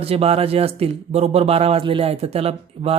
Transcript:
12 जे असतील, बरोबर 12 वाजलेले आहे, तर त्याला 12.